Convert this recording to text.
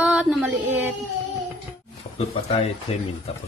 Na maliit. Patay temin tapos.